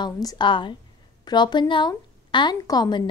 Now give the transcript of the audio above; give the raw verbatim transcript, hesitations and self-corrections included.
Nouns are proper noun and common.